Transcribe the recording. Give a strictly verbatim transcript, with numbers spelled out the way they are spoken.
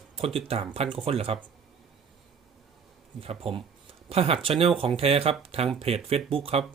คนติดตามพันกว่าคนแล้วครับ นี่ครับผมพหัส Channel ของแท้ครับ ทางเพจ Facebook ครับ